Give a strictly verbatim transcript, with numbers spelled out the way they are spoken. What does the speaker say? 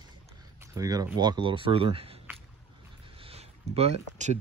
So you gotta walk a little further. But today,